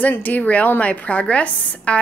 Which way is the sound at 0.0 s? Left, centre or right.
Left.